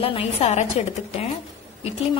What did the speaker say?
நல்லா நைஸாக அரைச்சி எடுத்துக்கிட்டேன். இட்லி.